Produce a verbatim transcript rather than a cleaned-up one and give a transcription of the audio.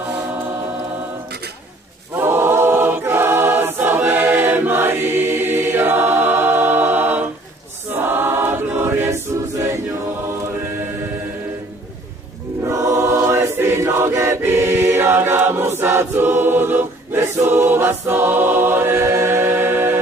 Toca Ave Maria, sa gloria su Signore. No est inoghe ebbia ch'amus azudu de su pastore.